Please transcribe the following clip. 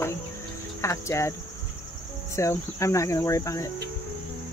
Half dead. So I'm not going to worry about it.